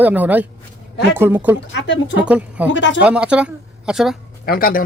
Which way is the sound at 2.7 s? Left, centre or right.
Left.